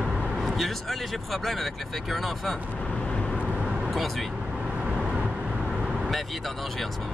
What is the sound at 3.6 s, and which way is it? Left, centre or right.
Vehicle, centre.